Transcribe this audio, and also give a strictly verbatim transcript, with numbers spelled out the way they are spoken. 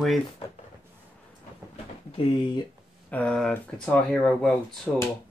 With the uh, Guitar Hero World Tour.